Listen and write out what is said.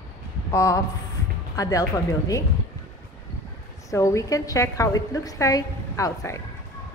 Of Adelfa building. So we can check how it looks like outside.